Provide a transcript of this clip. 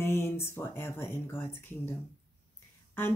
Remains forever in God's kingdom. And